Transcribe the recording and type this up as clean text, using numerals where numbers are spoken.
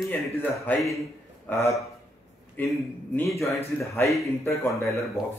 And it is a high in knee joints with high intercondylar box.